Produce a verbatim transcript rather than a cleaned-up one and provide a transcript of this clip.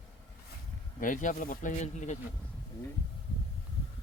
గైరు చేపల బుట్టలో వేయాల్సింది కదా.